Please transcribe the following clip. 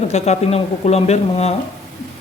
Nagka-cutting ng coco lumber, mga.